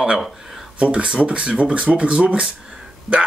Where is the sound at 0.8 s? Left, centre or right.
Right.